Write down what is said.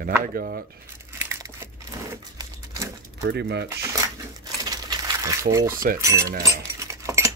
And I got pretty much a full set here now.